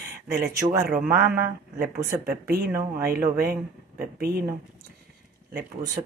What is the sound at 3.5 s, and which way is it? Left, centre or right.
Speech, right.